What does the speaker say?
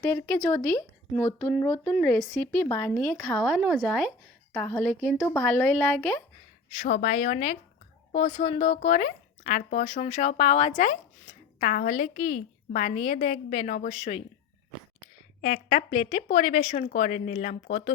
দেরকে যদি নতুন নতুন রেসিপি বানিয়ে খাওয়ানো যায় তাহলে কিন্তু ভালোই লাগে, সবাই অনেক পছন্দ করে আর প্রশংসাও পাওয়া যায়। তাহলে কি বানিয়ে দেখবেন অবশ্যই। একটা প্লেটে পরিবেশন করে নিলাম। কত।